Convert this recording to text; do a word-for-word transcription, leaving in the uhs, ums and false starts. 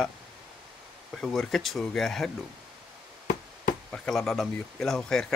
Wuxuu war ka joogaa hadhow marka la dhadhamiyo. Ilaahu khayr ka.